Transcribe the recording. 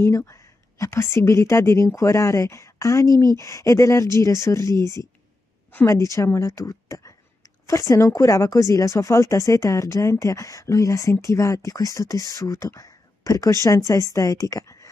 La possibilità di rincuorare animi ed elargire sorrisi. Ma diciamola tutta, forse non curava così la sua folta seta argentea, lui la sentiva di questo tessuto, per coscienza estetica.